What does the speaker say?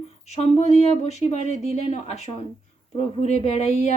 সম্বোধিয়া বসিবারে দিলেন আসন। প্রভুরে বেড়াইয়া।